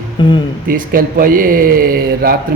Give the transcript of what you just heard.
తీసుకెళ్ళిపోయి రాత్రి.